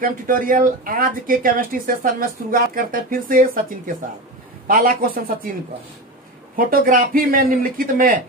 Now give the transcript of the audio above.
Tutorial. आज के chemistry session में शुरुआत करते हैं फिर से सचिन के साथ। पहला क्वेश्चन सचिन का, फोटोग्राफी में निम्नलिखित में।